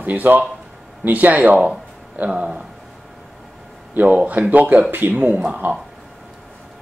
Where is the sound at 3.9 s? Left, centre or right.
Right.